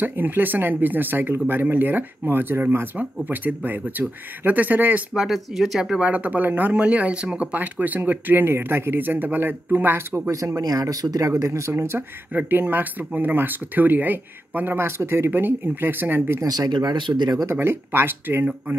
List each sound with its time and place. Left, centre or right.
0.0 s speech: right
5.1 s speech: centre
6.0 s speech: right
10.2 s speech: right
12.3 s speech: right
16.3 s speech: right
17.5 s speech: right